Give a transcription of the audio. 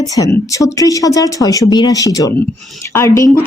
36,682 জন। আর ডেঙ্গুতে